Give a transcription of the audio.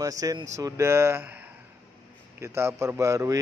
Mesin sudah kita perbarui.